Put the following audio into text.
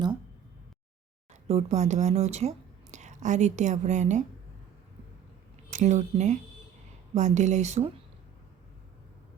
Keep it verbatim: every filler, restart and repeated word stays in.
લોટ બાંધવાનો છે. આ રીતે આપણે એને લોટને બાંધી લઈશું.